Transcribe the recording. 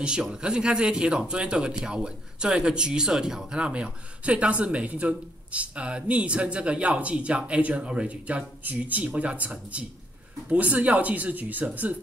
锈了。可是你看这些铁桶中间都有个条纹，中间有一个橘色条纹，看到没有？所以当时美军就昵称这个药剂叫 Agent Orange，叫橘剂或叫橙剂，不是药剂是橘色，是。